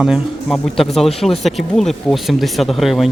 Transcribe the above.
Мабуть, так залишилися, як і були по 70 гривень.